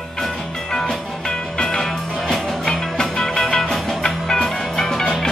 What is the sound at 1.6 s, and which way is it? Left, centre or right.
Music, left.